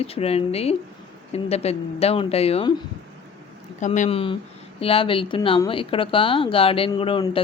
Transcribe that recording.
చూడండి ఎంత పెద్దగా ఉంటాయో. ఇంకా మేము ఇలా వెళ్తున్నాము. ఇక్కడ ఒక గార్డెన్ కూడా ఉంటుంది.